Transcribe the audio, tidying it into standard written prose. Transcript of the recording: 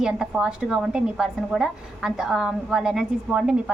ఎంత ఫాస్ట్గా ఉంటే మీ పర్సన్ కూడా అంత, వాళ్ళ ఎనర్జీస్ బాగుంటే మీ.